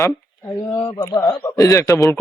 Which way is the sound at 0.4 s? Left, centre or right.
Left.